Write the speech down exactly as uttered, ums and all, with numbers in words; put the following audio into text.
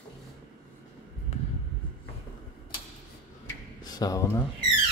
Sauna.